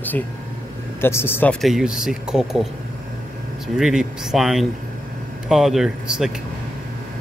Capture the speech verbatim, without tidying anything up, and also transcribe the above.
See, that's the stuff they use. See, cocoa. It's really fine powder. It's like.